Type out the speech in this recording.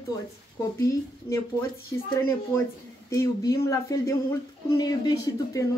Toți, copii, nepoți și strănepoți, te iubim la fel de mult cum ne iubești și tu pe noi.